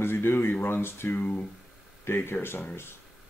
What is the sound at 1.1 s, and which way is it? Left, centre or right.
Speech, left.